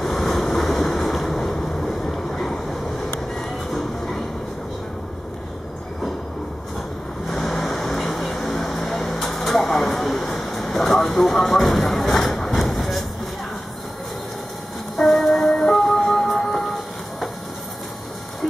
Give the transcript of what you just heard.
Az ajtók a bal oldalon nyílnak.